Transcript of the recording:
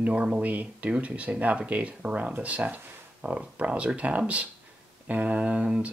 Normally do to, say, navigate around a set of browser tabs. And